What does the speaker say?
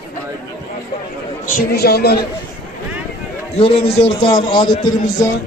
Şimdi canlar yöremize, örf adetlerimize.